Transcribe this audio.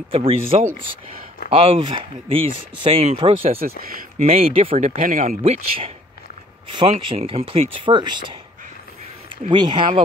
The results of these same processes may differ depending on which function completes first. We have a